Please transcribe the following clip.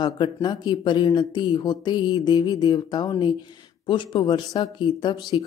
घटना की परिणति होते ही देवी देवताओं ने पुष्प वर्षा की। तब।